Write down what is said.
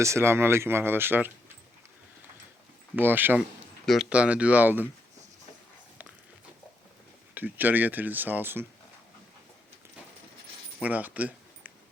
Selamünaleyküm arkadaşlar. Bu akşam 4 tane düve aldım. Tüccar getirdi sağ olsun. Bıraktı.